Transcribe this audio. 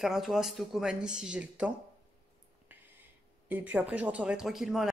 Faire un tour à Stokomani si j'ai le temps. Et puis après, je rentrerai tranquillement à la